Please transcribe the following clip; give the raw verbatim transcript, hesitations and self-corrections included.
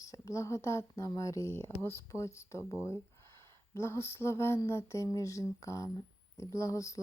Благодатна Марія, Господь з тобою, благословенна ти між жінками, і благословенний.